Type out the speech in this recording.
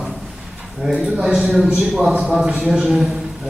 I tutaj jeszcze jeden przykład, bardzo świeży.